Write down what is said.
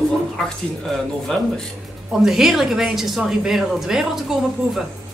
Van 18 november. Om de heerlijke wijntjes van Ribera del Duero te komen proeven.